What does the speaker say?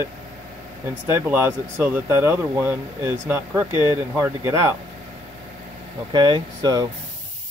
And stabilize it so that that other one is not crooked and hard to get out. Okay, so.